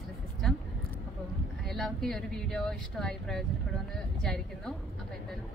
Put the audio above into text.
System. അപ്പം എല്ലാവർക്കും ഈ ഒരു വീഡിയോ ഇഷ്ടമായി പ്രയോജനപ്പെടുമെന്ന് വിചാരിക്കുന്നു. അപ്പോൾ എന്തായാലും.